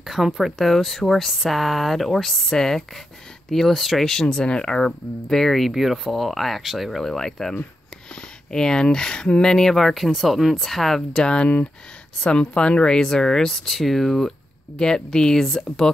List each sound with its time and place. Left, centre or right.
0.0 s speech: centre
0.6 s speech: centre
4.1 s speech: centre
5.7 s speech: centre
6.6 s speech: centre
7.0 s speech: centre
9.8 s speech: centre
12.2 s speech: left; by 13.7 s centre
13.7 s speech: centre